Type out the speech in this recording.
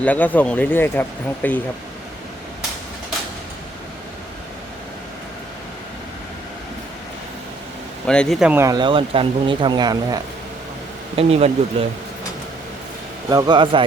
แล้วก็ส่งเรื่อยๆครับ ทั้งปีครับ วันอาทิตย์ทำงานแล้ววันจันทร์พรุ่งนี้ทำงานไหมฮะ ไม่มีวันหยุดเลย เราก็อาศัย